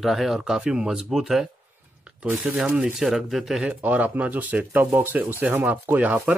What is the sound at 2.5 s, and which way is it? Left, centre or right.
Speech, right.